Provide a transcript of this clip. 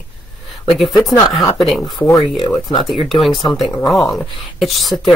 Like, if it's not happening for you, it's not that you're doing something wrong. It's just that there